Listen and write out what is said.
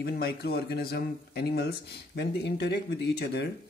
Even microorganism, animals, when they interact with each other,